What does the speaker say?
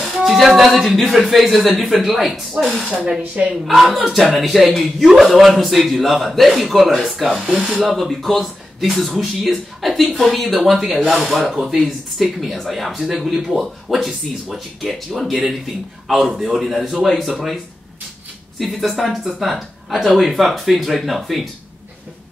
She just does it in different phases and different lights. Why are you changanishing me? I'm not changanishing you. You are the one who said you love her. Then you call her a scam. Don't you love her because this is who she is? I think for me, the one thing I love about Akothee is it's take me as I am. She's like Willy Paul. What you see is what you get. You won't get anything out of the ordinary. So why are you surprised? See, if it's a stunt, it's a stunt. Hata we, in fact, faint right now. Faint.